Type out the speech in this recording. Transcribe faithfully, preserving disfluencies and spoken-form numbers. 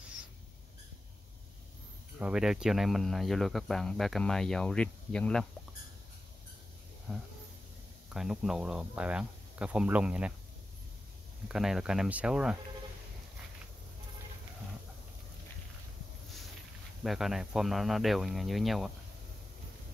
Rồi video chiều nay mình giao lưu các bạn ba cây mai dạo rin dân long. Cây nút nụ rồi bài bán, cái phong lùng nha anh em. Cái này là cây năm sáu rồi. Ba cây này form nó nó đều như nhau ạ.